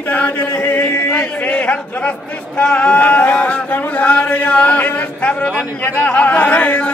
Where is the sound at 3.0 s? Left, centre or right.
Left.